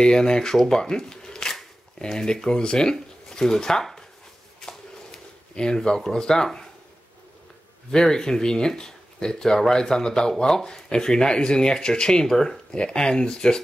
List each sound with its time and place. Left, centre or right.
0.0 s speech: centre
4.6 s a sound: centre
7.9 s speech: centre